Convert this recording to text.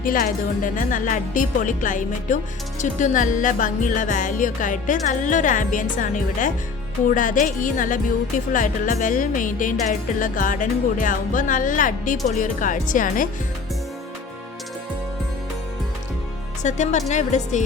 ആയതുകൊണ്ട് തന്നെ നല്ല അടിപൊളി ക്ലൈമറ്റും ചുറ്റും നല്ല ഭംഗിയുള്ള വാലിയൊക്കെ ആയിട്ട് നല്ലൊരു ആംബിയൻസ് ആണ് ഇവിടെ. കൂടാതെ ഈ നല്ല ബ്യൂട്ടിഫുൾ ആയിട്ടുള്ള വെൽ മെയിൻറ്റെയിൻഡ് ആയിട്ടുള്ള ഗാർഡനും കൂടി ആവുമ്പോൾ നല്ല അടിപൊളി ഒരു കാഴ്ചയാണ്. സത്യം പറഞ്ഞാൽ ഇവിടെ സ്റ്റേ